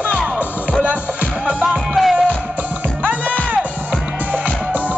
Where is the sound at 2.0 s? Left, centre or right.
Centre.